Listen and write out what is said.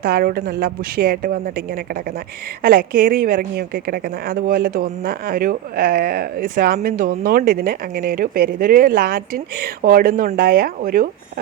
താഴോട്ട് നല്ല ബുഷിയായിട്ട് വന്നിട്ട് ഇങ്ങനെ കിടക്കുന്ന, അല്ലേ, കയറി ഇറങ്ങിയൊക്കെ കിടക്കുന്ന അതുപോലെ തോന്നുന്ന ഒരു സാമ്യം തോന്നുന്നതുകൊണ്ട് ഇതിന് അങ്ങനെ ഒരു പേര്. ഇതൊരു ലാറ്റിൻ വേർഡിൽ നിന്നുണ്ടായ ഒരു